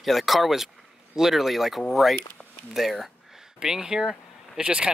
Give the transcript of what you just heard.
Yeah, the car was literally like right there. Being here, it's just kind